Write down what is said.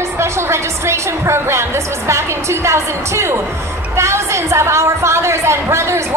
Special Registration Program. This was back in 2002. Thousands of our fathers and brothers.